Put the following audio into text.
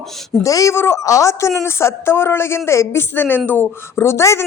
ದೇವರು ಆತನನ್ನು ಸತ್ತವರೊಳಗಿಂದ ಎಬ್ಬಿಸಿದನೆಂದು ಹೃದಯದಿಂದ.